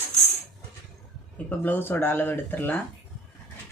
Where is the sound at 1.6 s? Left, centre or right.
Left.